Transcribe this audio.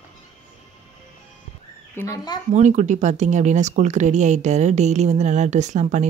மோனிக்குட்டி பார்த்தீங்க அப்படின்னா ஸ்கூலுக்கு ரெடி ஆகிட்டாரு. டெய்லி வந்து நல்லா ட்ரெஸ்லாம் பண்ணி.